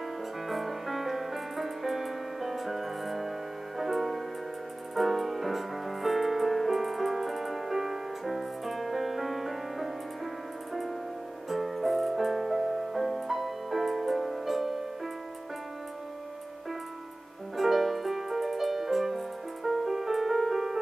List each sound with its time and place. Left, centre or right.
0.5 s music: centre
17.6 s music: centre